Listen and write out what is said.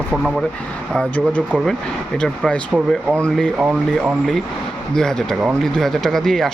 Phone নাম্বারে যোগাযোগ করবেন। এটার প্রাইস পড়বে only only only 2000 টাকা। অনলি 2000 টাকা দিয়ে।